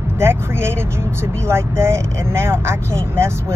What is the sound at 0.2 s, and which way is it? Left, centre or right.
Speech, right.